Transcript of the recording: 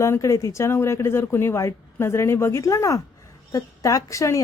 मुलांकडे, तिच्या नवऱ्याकडे जर कुणी वाईट नजरेने बघितलं ना, तर त्या क्षणी.